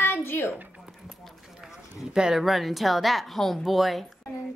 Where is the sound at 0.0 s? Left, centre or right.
Left.